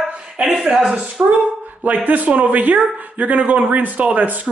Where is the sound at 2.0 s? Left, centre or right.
Right.